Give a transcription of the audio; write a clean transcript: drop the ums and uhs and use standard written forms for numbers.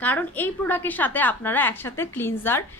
কারণ এই প্রোডাক্টের সাথে আপনারা একসাথে ক্লিনজার,